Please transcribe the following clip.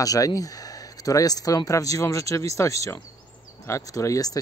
Marzeń, która jest twoją prawdziwą rzeczywistością, tak? W której jesteś.